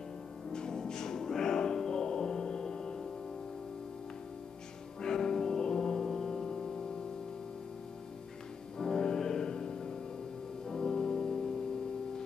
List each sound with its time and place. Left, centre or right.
0.5 s music: centre
5.0 s music: centre
8.7 s music: centre